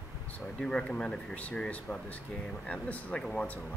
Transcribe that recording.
So I do recommend if you're serious about this game, and this is like a once in a